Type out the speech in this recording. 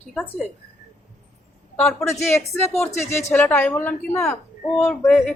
ঠিক আছে। তারপরে যে এক্স রে করছে যে ছেলেটা, আমি বললাম কি না ও।